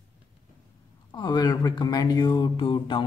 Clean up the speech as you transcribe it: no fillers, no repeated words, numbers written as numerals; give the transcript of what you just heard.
I will recommend you to download.